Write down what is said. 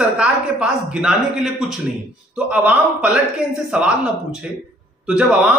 सरकार के पास गिनाने के लिए कुछ नहीं, तो अवाम पलट के इनसे सवाल ना पूछे। तो जब अवाम